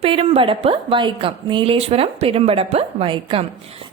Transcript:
Perumpadappu Vaikom. Nileshwaram, Perumpadappu, Vaikom.